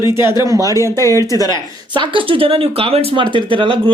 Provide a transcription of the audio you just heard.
ರೀತಿ ಆದ್ರೆ ಮಾಡಿ ಅಂತ ಹೇಳ್ತಿದ್ದಾರೆ. ಸಾಕಷ್ಟು ಜನ ನೀವು ಕಾಮೆಂಟ್ಸ್ ಮಾಡ್ತಿರ್ತೀರಲ್ಲ.